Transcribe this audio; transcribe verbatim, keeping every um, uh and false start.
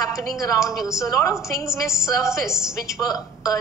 Happening around you. So a lot of things may surface which were